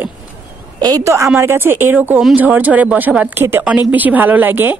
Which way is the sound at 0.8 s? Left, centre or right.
Right.